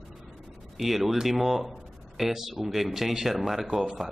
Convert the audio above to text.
Y el último es un Game Changer Marco.